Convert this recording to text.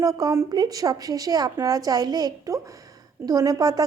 Complete. সবশেষে আপনারা চাইলে একটু ধনেপাতা।